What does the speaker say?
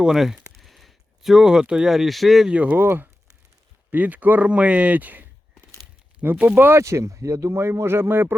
Цього, то я рішив його підкормить. Ну, побачимо. Я думаю, може, ми.